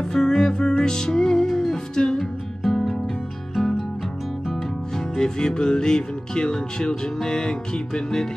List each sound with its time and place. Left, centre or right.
0.1 s music: centre
4.5 s music: centre